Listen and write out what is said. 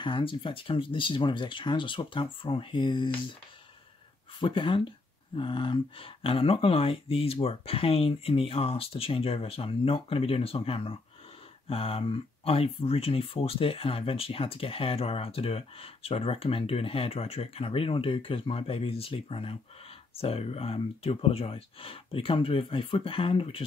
Hands. In fact, he comes. This is one of his extra hands I swapped out from his Whippet hand. And I'm not gonna lie, these were a pain in the arse to change over, so I'm not going to be doing this on camera. I originally forced it and I eventually had to get hairdryer out to do it. So I'd recommend doing a hairdryer trick, and I really don't want to do because my baby's asleep right now. So do apologise. But it comes with a Whippet hand, which is